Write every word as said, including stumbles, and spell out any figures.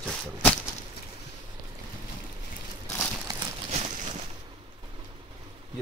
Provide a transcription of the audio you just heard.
Check करो।